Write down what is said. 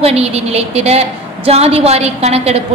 நீதி நிலைத்திட ஜாதிவாரி கணக்கெடுப்பு.